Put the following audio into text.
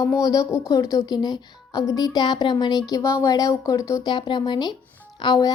मोदक उकडतो की नाही, अगदी त्याप्रमाणे किंवा वड्या उकडतो त्याप्रमाणे आवळा.